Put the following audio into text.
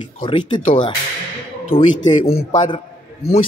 Corriste todas. Tuviste un par muy